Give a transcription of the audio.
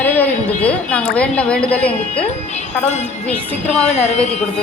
நிறைவேறி இருந்தது. நாங்கள் வேண்டுதல் எங்களுக்கு கடவுள் சீக்கிரமாகவே நிறைவேற்றி கொடுத்தது.